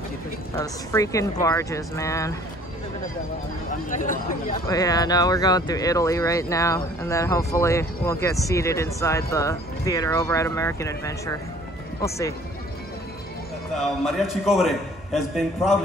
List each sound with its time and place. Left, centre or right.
0.6 s speech: centre
3.9 s speech: left
4.6 s speech: centre
14.0 s a man's voice: centre